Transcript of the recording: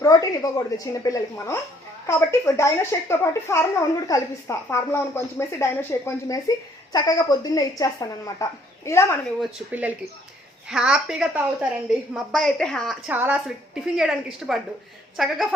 Protein ఇవ్వకూడదు చిన్నపిల్లలకి మనం. కాబట్టి డైనో షేక్తో పాటు ఫార్ములా 1 కూడా కలిపిస్తా. ఫార్ములా 1 కొంచెం వేసి, డైనో షేక్ కొంచెం వేసి చక్కగా పొద్దున్నే ఇచ్చేస్తాను అనమాట. ఇలా మనం ఇవ్వచ్చు పిల్లలకి, హ్యాపీగా తాగుతారండి. మా అబ్బాయి అయితే చాలా అసలు టిఫిన్ చేయడానికి ఇష్టపడ్డు, చక్కగా.